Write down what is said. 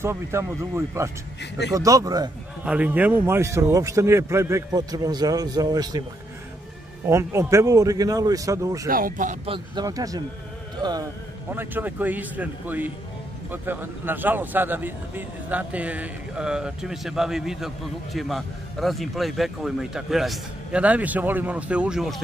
Sobi tamo drugo i plače. Tako dobro je. Ali njemu, majstoru, uopšte nije playback potreban za ovaj snimak. On peva u originalu i sad uživo. Da, pa da vam kažem, onaj čovek koji je iskren, koji peva, nažalost sada vi znate čime se bavi video produkcijama, raznim playbackovima i tako dalje. Ja najviše volim ono što je uživo, što